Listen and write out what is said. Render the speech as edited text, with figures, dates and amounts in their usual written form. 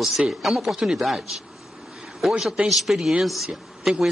Você é uma oportunidade. Hoje eu tenho experiência, tenho